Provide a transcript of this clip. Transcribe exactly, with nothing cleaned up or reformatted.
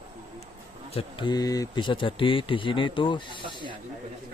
Jadi bisa jadi di sini itu.